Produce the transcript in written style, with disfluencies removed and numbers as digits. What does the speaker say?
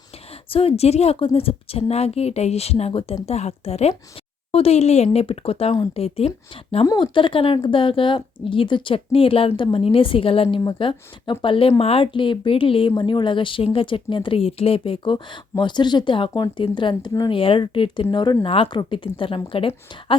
So ಜೀರಿಗೆ ಹಾಕೋದ್ರಿಂದ ಸ್ವಲ್ಪ ಚೆನ್ನಾಗಿ ಡೈಜೆಷನ್ ಆಗುತ್ತೆ ಅಂತ ಹಾಕ್ತಾರೆ. ಹೌದು, ಇಲ್ಲಿ ಎಣ್ಣೆ ಬಿಟ್ಕೋತಾ ಹೊಂಟೈತಿ. ನಮ್ಮ ಉತ್ತರ ಕರ್ನಾಟಕದಾಗ ಇದು ಚಟ್ನಿ ಇರ್ಲಾರಂತ ಮನಿನೇ ಸಿಗಲ್ಲ ನಿಮಗೆ. ನಾವು ಪಲ್ಯ ಮಾಡಲಿ ಬಿಡಲಿ, ಮನೆಯೊಳಗೆ ಶೇಂಗಾ ಚಟ್ನಿ ಅಂತ ಇರಲೇಬೇಕು. ಮೊಸರು ಜೊತೆ ಹಾಕೊಂಡು ತಿಂದ್ರಂತೂ 2 ರೊಟ್ಟಿ ತಿನ್ನೋರು 4 ರೊಟ್ಟಿ ತಿಂತಾರೆ ನಮ್ಮ ಕಡೆ.